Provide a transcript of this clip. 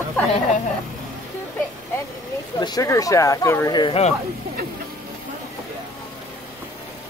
The Sugar Shack over here, huh?